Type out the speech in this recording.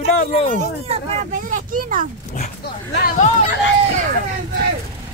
Para pedir esquina. ¡La doble!